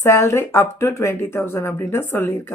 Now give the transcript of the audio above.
Salary up to 20,000 அப்படின்னு சொல்லியிருக்காங்க.